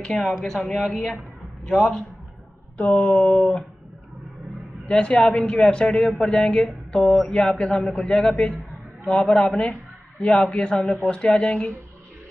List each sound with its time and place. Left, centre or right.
0.0 s speech: centre
2.8 s a sound: left
3.3 s speech: centre
4.8 s speech: centre